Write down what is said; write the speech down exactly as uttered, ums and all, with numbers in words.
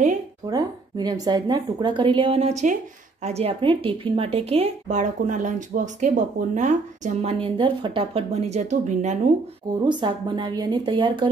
થોડા મીડિયમ સાઇઝના ટુકડા કરી લેવાના છે. આજે આપણે ટિફિન માટે કે બાળકોના લંચ બોક્સ કે બપોરના જમવાની અંદર ફટાફટ બની જતું ભીંડાનું કોરું શાક બનાવી અને તૈયાર કરી.